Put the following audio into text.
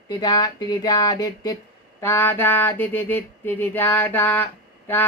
ติดาติดาดิดดิดดาดาดิดดิดดิดดาดาดา